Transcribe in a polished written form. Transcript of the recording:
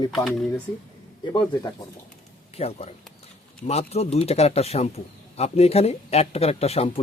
আমি পানি নিয়ে নিয়েছি। এবার যেটা করব, খেয়াল করেন, মাত্র 2 টাকার একটা শ্যাম্পু, আপনি এখানে 1 টাকার একটা শ্যাম্পু।